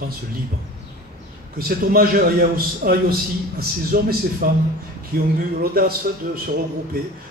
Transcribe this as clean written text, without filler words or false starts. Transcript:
France libre. Que cet hommage aille aussi à ces hommes et ces femmes qui ont eu l'audace de se regrouper.